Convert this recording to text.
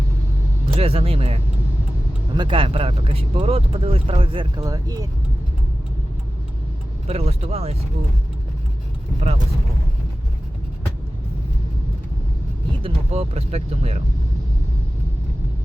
Вже за ними вмикаємо правий показчик повороту, подивились праве дзеркало і перелаштувались у праву смугу. Їдемо по проспекту Миру.